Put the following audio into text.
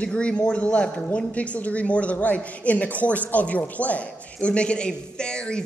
Degree more to the left or 1 pixel degree more to the right in the course of your play. It would make it a very,